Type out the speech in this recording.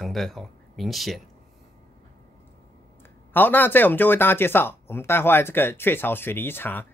的明显。好，那这我们就为大家介绍我们带回来这个雀巢雪梨茶。